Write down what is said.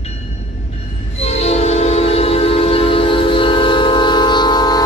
(no speech)